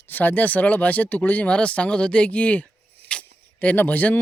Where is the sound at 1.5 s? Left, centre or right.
Centre.